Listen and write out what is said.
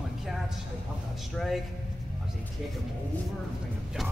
And catch, I have that strike. As I take him over and bring him down.